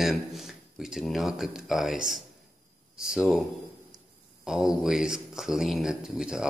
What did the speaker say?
Them with the naked eyes, so always clean it with.